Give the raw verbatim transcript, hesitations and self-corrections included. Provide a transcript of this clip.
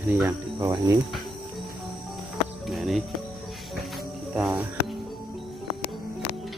Ini yang di bawah ini. Nah, ini kita.